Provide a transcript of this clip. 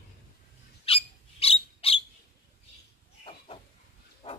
(no speech)